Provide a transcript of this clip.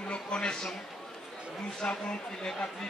Nous le connaissons, nous savons qu'il établit.